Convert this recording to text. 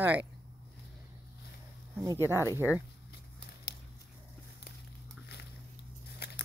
All right, let me get out of here.